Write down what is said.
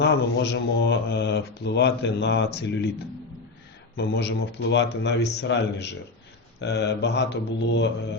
Ми можемо впливати на целюліт, ми можемо впливати на вісцеральний жир. Багато було.